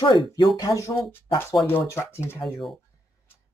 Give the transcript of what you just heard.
True. You're casual. That's why you're attracting casual.